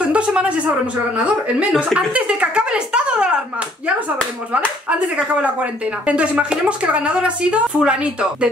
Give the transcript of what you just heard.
En 2 semanas ya sabremos el ganador, en menos, antes de que acabe el estado de alarma. Ya lo sabremos, ¿vale? Antes de que acabe la cuarentena. Entonces imaginemos que el ganador ha sido fulanito de